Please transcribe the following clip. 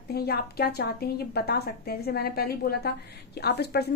हैं या आप क्या चाहते हैं ये बता सकते हैं। जैसे मैंने पहले ही बोला था कि आप इस पर्सन।